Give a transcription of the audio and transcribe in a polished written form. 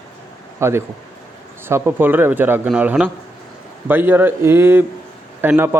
آ دیکھو، سپ پھل رہیا وچارا اگ نال، ہنا بائی یار۔ ایہہ اینا۔